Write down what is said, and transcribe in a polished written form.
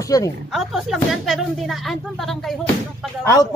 Yan eh. Outpost lang yan, pero hindi na, andun barangay hall ng pagawa. Outpost.